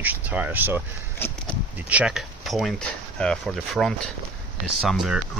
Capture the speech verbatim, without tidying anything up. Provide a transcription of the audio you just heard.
The tire. So the check point uh, for the front is somewhere.